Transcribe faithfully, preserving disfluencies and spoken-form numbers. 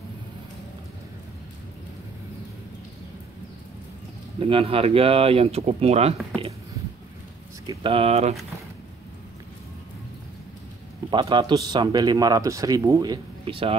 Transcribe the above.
Dengan harga yang cukup murah ya, sekitar empat ratus sampai lima ratus ribu ya, bisa.